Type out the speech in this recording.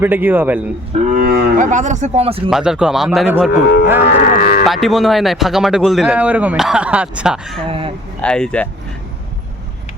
এটা কিভাবে পেলেন? ভাই, বাজার আছে কম আছে কিন্তু। বাজার কম, আমদানি ভরপুর। হ্যাঁ, আমদানি ভরপুর। পাটি মনে হয় নাই, ফাঁকা মাঠে গোল দিলেন। হ্যাঁ, ওরকমই। আচ্ছা। হ্যাঁ। এই যে।